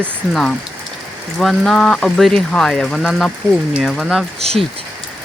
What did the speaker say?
Весна. Вона оберігає, вона наповнює, вона вчить.